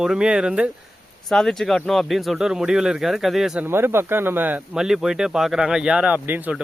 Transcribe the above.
பொறுமையாக இருந்து சாதிச்சு காட்டணும் அப்படின்னு சொல்லிட்டு ஒரு முடிவில் இருக்காரு கதிரேசன். மறுபக்கம் நம்ம மல்லி போயிட்டு பார்க்குறாங்க யாரா அப்படின்னு சொல்லிட்டு.